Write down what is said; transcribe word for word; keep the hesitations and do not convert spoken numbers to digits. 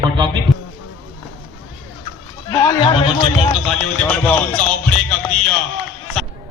अगदी बॉल यार. Step out झाले होते, पण राहुलचा ऑफ ब्रेक अगदी अ,